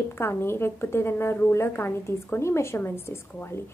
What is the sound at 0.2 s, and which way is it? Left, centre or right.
A woman's voice, left.